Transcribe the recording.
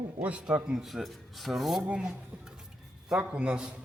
Ось так ми це все робимо. Так у нас.